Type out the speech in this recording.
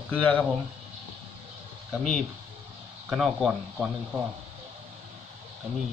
เกลือครับผม ก็มี ขนอกก่อนหนึ่งข้อ ก็มี